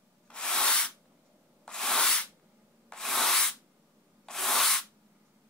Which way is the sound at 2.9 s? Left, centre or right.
Centre.